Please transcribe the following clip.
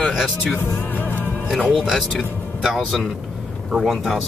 S2, an old S2000 or 1000.